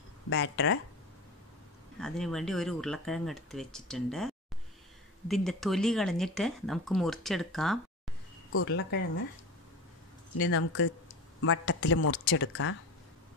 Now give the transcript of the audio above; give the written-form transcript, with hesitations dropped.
Batter. അതിനു വേണ്ടി ഒരു ഉരുളക്കിഴങ്ങ് എടുത്ത് വെച്ചിട്ടുണ്ട്. ഇതിന്റെ തൊലി കളഞ്ഞിട്ട് നമുക്ക് മുറിച്ചെടുക്കാം. ഉരുളക്കിഴങ്ങ് ഇനി നമുക്ക് വട്ടത്തിൽ മുറിച്ചെടുക്കാം.